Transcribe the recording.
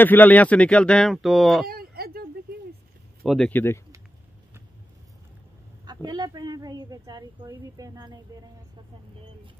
फिलहाल यहाँ से निकलते हैं। तो वो देखिए, देखिए अकेले पहन रही है बेचारी, कोई भी पहना नहीं दे रहे हैं उसका सैंडल।